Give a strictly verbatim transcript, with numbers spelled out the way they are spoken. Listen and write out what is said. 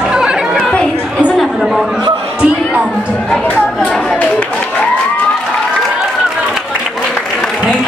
Fate is inevitable. The end. Thank